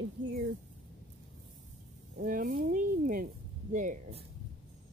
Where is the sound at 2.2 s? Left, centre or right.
Right.